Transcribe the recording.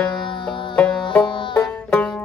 (no speech)